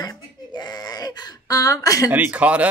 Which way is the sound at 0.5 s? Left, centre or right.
Left.